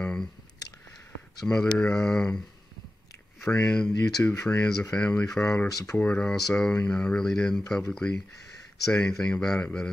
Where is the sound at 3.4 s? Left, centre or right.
Centre.